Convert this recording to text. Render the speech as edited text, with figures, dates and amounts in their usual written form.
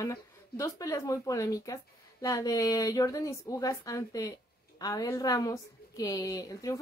Dos peleas muy polémicas, la de Yordenis Ugas ante Abel Ramos, que el triunfo